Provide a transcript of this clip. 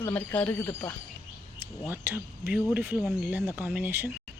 இந்த மாதிரி கருகுதுப்பா. What a beautiful one இல்லை இந்த காம்பினேஷன்.